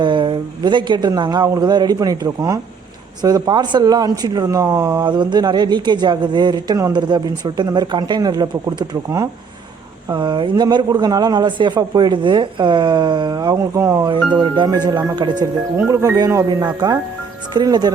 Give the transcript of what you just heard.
விதை கேட்டிருந்தாங்க, அவங்களுக்கு தான் ரெடி பண்ணிகிட்ருக்கோம். ஸோ இது பார்சல்லாம் அனுப்பிச்சிட்டு இருந்தோம். அது வந்து நிறைய லீக்கேஜ் ஆகுது, ரிட்டன் வந்துடுது அப்படின்னு சொல்லிட்டு இந்த மாதிரி கண்டெய்னரில் இப்போ கொடுத்துட்ருக்கோம். இந்த மாதிரி கொடுக்கறனால நல்லா சேஃபாக போயிடுது. அவங்களுக்கும் எந்த ஒரு டேமேஜும் இல்லாமல் கிடச்சிருது. உங்களுக்கும் வேணும் அப்படின்னாக்கா ஸ்க்ரீனில் தெரியுற.